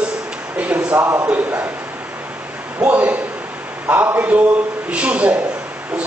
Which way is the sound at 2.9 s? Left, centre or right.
Right.